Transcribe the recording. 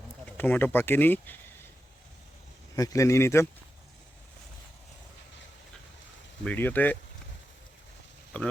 Tomato পাকেনি, থাকলে নিয়ে নিতাম। ভিডিওতে।